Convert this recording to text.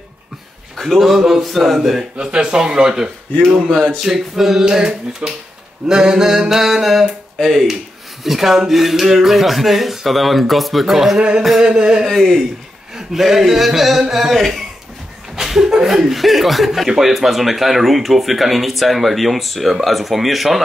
Closed on Sunday. Das ist der Song, Leute. You my Chick-fil-A. Siehst du? Na, na, na, na. Ey, ich kann die Lyrics nicht. Gerade einmal ein Gospel-Chor. Na, na, na, na, ey. Na, na, na, na, ey. Ich gebe euch jetzt mal so eine kleine Roomtour. Viel kann ich nicht zeigen, weil die Jungs, also von mir schon,